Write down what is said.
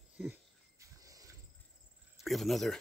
We have another